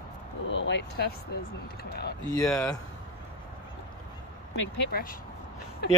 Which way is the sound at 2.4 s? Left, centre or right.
Centre.